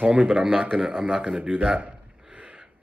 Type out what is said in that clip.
Told me, but I'm not gonna do that.